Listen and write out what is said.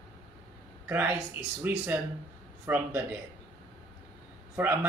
Christ is risen from the dead. For a